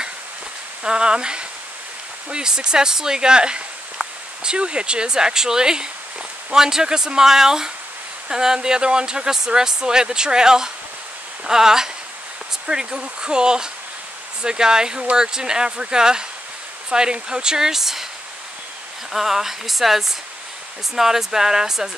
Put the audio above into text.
We successfully got two hitches, actually. One took us a mile, and then the other one took us the rest of the way of the trail. It's pretty cool. There's a guy who worked in Africa fighting poachers. He says it's not as badass as it